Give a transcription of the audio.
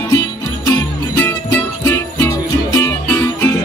(no speech)